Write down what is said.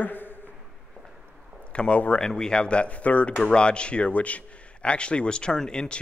Come over and we have that third garage here, which actually was turned into